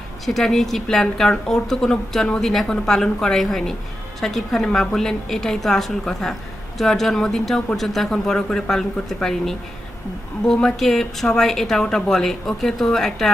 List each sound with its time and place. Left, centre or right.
0.3 s a woman's voice: centre